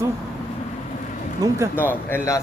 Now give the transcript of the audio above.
Nunca. No, en la